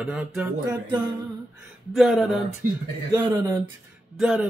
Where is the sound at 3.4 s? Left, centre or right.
Centre.